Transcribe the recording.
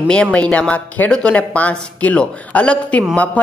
મે મહિનામાં ખેડૂતોને 5 કિલો અલગથી મફત.